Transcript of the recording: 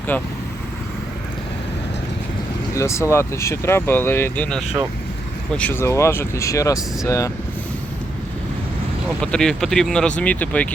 Для села те, що треба, але єдине, що хочу зауважити ще раз, це, ну, потрібно розуміти, по якій.